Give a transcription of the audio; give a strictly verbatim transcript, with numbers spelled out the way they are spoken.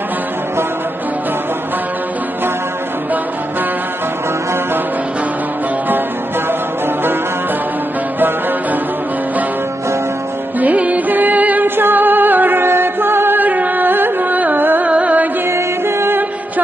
Giydim çarıklarımı, giydim.